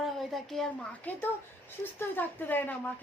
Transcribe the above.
হয়ে থাকে। আর মাকে তো সুস্থই থাকতে দেয় না, মাকে।